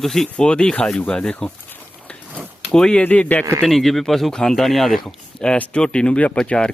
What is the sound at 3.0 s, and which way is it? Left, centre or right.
Speech, left.